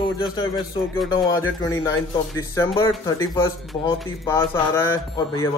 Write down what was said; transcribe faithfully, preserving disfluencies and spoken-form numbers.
तो जस्ट अभी मैं सो के उठा हूँ। आज है twenty ninth of December, thirty first बहुत ही पास आ रहा है। और भैया।